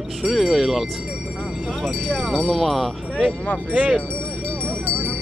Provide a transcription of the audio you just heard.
Și eu alți. Nu numai.